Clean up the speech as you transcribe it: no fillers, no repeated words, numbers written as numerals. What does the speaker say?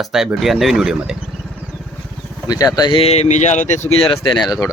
रस्ता आहे. भेटूया नवीन व्हिडिओमध्ये. म्हणजे आता हे मी जे आलो ते चुकीच्या रस्त्याने आलो थोडं.